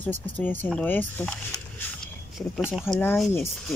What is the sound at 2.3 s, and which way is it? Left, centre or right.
Speech, centre.